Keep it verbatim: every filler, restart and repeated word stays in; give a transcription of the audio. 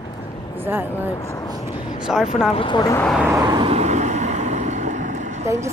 Is that like, sorry for not recording. Thank you.